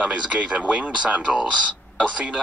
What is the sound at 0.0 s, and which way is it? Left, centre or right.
Speech, right.